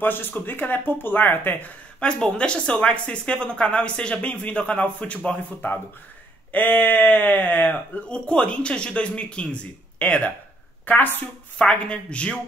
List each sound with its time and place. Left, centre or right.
0.0 s speech: left
2.0 s speech: centre
5.6 s speech: left
8.1 s speech: left
11.9 s speech: left